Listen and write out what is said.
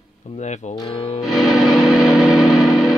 咁 level。